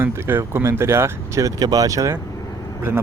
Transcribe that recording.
В коментарях, чи ви таке бачили. Вже на.